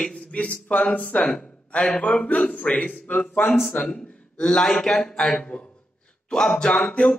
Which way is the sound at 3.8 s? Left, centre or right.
Centre.